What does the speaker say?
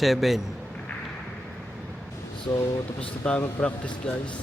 7. So, tapos na tayo mag-practice, guys.